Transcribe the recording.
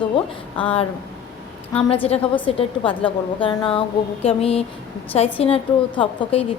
দেবো। আর আমরা যেটা খাবো সেটা একটু পাতলা করবো, কেননা গপুকে আমি চাইছি না একটু থকথকেই দিতে।